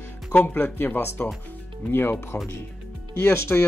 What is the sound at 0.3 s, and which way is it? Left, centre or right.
A man's voice, left.